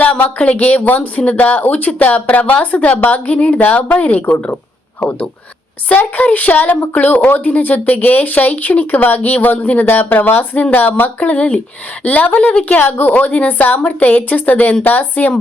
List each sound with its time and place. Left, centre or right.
0.5 s speech: left
6.0 s speech: left
13.8 s speech: left